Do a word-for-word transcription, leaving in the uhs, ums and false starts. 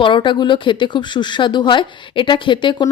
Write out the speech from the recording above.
পরোটাগুলো খেতে খুব সুস্বাদু হয়। এটা খেতে কোনো।